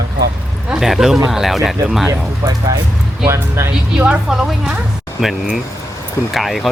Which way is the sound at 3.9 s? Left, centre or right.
Centre.